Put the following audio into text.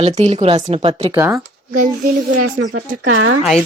గలతీయులకు రాసిన పత్రిక. గలతీయులకు రాసిన పత్రిక.